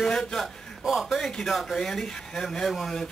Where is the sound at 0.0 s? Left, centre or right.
Centre.